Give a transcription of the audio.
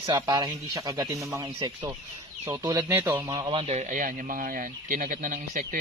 Para hindi siya kagatin ng mga insekto. So tulad nito mga kawander, ayan yung mga yan, kinagat na ng insekto.